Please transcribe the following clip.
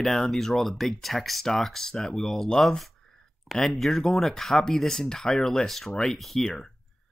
Down, these are all the big tech stocks that we all love. And you're going to copy this entire list right here.